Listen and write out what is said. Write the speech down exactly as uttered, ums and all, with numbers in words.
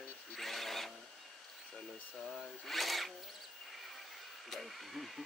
Sudah selesai sudah. Enggak.